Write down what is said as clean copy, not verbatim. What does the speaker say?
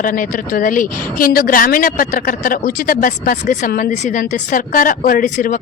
ನೇತೃತ್ವದಲ್ಲಿ ಇಂದು ಗ್ರಾಮೀಣ ಪತ್ರಕರ್ತರ ಉಚಿತ ಬಸ್ ಪಾಸ್ಗೆ ಸಂಬಂಧಿಸಿದಂತೆ ಸರ್ಕಾರ ಹೊರಡಿಸಿರುವ.